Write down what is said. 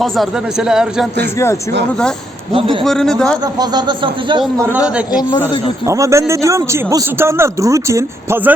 Pazarda mesela Ercan tezgah açıyor. Onu da bulduklarını da Onları da pazarda satacağız. Onlara da ekmek çıkaracağız. onları da götür. Ama ben de diyorum ki bu standart rutin pazar.